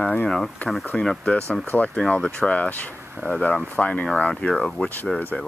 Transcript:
You know, kind of clean up this. I'm collecting all the trash that I'm finding around here, of which there is a